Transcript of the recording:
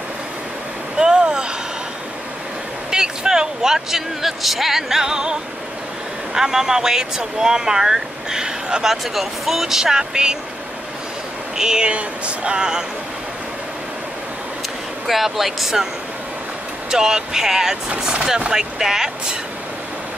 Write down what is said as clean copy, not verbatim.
Oh, thanks for watching the channel. I'm on my way to Walmart, about to go food shopping and grab like some dog pads and stuff like that.